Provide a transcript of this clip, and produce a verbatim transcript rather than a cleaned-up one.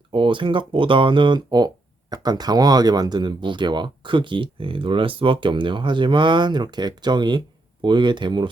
어, 생각보다는 어, 약간 당황하게 만드는 무게와 크기, 네, 놀랄 수밖에 없네요. 하지만 이렇게 액정이 보이게 됨으로써.